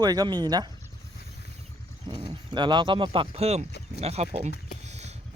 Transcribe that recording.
วยก็มีนะ เดี๋ยวเราก็มาปักเพิ่มนะครับผม